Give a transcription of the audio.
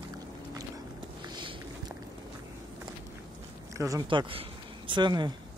Скажем так, цены.